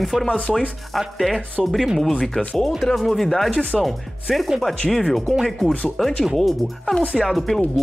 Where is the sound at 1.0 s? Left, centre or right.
Centre.